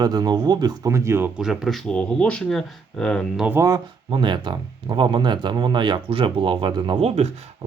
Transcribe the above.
Введено в обіг, в понеділок вже прийшло оголошення, нова монета. Нова монета, ну вона як, вже була введена в обіг.